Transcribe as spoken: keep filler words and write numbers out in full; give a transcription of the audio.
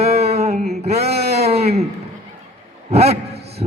ఓం cream ఫట్.